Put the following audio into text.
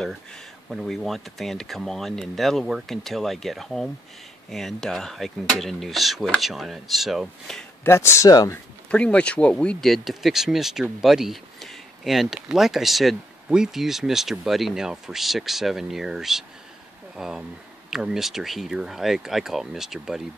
When we want the fan to come on, and that'll work until I get home and I can get a new switch on it. So that's pretty much what we did to fix Mr. Buddy. And like I said, we've used Mr. Buddy now for 6-7 years, or Mr. Heater. I call it Mr. Buddy.